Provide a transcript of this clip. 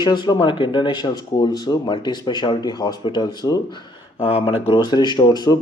లో మనకి international schools, multi speciality hospitals, మన గ్రోసరీ స్టోర్స్,